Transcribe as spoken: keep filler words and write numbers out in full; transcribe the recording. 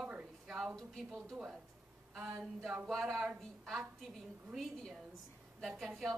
How do people do it? And uh, what are the active ingredients that can help?